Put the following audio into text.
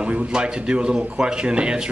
We would like to do a little question and answer.